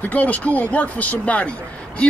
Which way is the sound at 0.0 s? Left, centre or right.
Left.